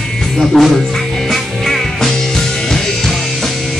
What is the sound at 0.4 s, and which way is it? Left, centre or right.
Speech, centre.